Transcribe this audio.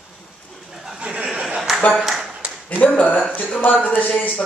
But remember, Chaturmarga Dasha is for